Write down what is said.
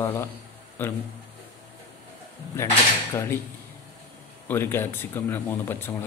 ഒരു 2 തക്കാളി, ഒരു ക്യാപ്സിക്കം, 3 പച്ചമുളക്.